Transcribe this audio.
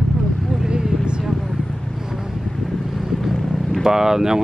Ba, няма.